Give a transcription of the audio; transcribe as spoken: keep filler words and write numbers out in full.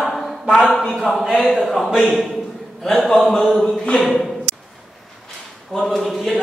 បើកពីក្រុង A ទៅក្រុង B។ ឥឡូវកូនមើលវិធាន កូនមើលវិធាន។